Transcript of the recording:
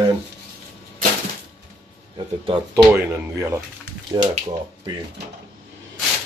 Jätetään toinen vielä jääkaappiin.